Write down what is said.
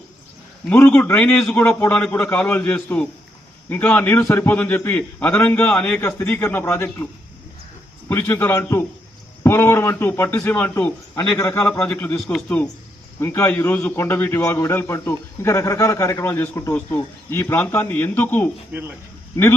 మురుగు డ్రైనేజ్ కూడా పోవడానికి కూడా కాలువలు చేస్తూ, ఇంకా నీరు సరిపోదని చెప్పి అదనంగా అనేక స్థిరీకరణ ప్రాజెక్టులు, పులిచింతల అంటూ, పోలవరం అంటూ, పట్టిసీమ అంటూ అనేక రకాల ప్రాజెక్టులు తీసుకొస్తూ, ఇంకా ఈరోజు కొండవీటి వాగు వెడల్పు అంటూ ఇంకా రకరకాల కార్యక్రమాలు చేసుకుంటూ వస్తూ ఈ ప్రాంతాన్ని ఎందుకు?